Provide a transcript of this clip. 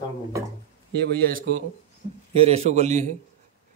ये भैया इसको ये रेशो कर ली है।